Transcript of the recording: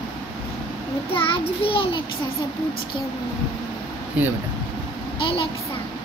मैं तो आज भी एलेक्सा से पूछ के बनाऊंगी। ठीक है बेटा। एलेक्सा।